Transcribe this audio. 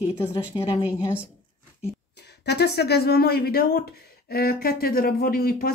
2000-es nyereményhez. Tehát összegezve a mai videót, 2 darab vadi új.